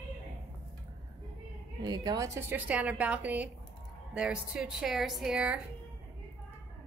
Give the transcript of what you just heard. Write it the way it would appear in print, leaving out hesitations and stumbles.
There you go. It's just your standard balcony. There's two chairs here.